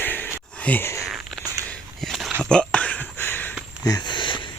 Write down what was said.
Ay. Yan, haba. Yan.